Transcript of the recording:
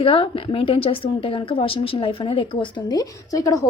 Maintain చేస్తూ ఉంటే కనుక washing machine life అనేది ఎక్కువ వస్తుంది. సో ఇక్కడ.